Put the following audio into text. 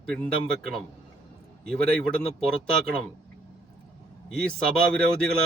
പിണ്ടം വെക്കണം. ഇവരെ ഇവിടുന്ന് പുറത്താക്കണം. ഈ സഭാവിരോധികളായ.